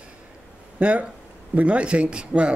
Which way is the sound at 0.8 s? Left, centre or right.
Right.